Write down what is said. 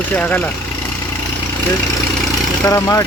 ಆಗಲ್ಲ. ಈ ಥರ ಮಾಡಿ.